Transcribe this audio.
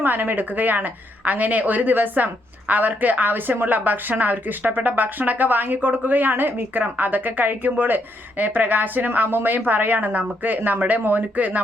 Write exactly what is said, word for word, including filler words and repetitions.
തീരുമാനമെടുക്കുകയാണ്. അങ്ങനെ ഒരു ദിവസം അവർക്ക് ആവശ്യമുള്ള ഭക്ഷണം, അവർക്ക് ഇഷ്ടപ്പെട്ട ഭക്ഷണമൊക്കെ വാങ്ങിക്കൊടുക്കുകയാണ് വിക്രം. അതൊക്കെ കഴിക്കുമ്പോൾ പ്രകാശനും അമ്മുമ്മയും പറയാണ്, നമുക്ക് നമ്മുടെ മോനുക്ക്.